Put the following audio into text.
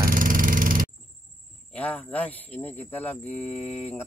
Ya guys, ini kita lagi.